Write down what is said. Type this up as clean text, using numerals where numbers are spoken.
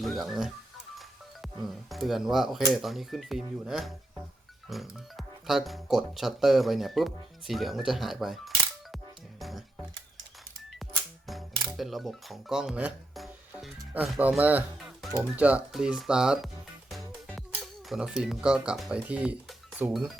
เหลืองนะเตือนว่าโอเค ตอนนี้ขึ้นฟิล์มอยู่นะถ้ากดชัตเตอร์ไปเนี่ยปุ๊บ สีเหลืองก็จะหายไปนะอันนี้เป็นระบบของกล้องนะ อ่ะ ต่อมาผมจะ restart ตัวฟิล์มก็กลับไปที่0